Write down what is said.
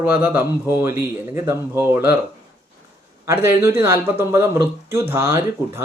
ദംഭോലി അല്ലെങ്കിൽ ദംഭോളർ. അടുത്ത 749 മൃത്യുധാരു.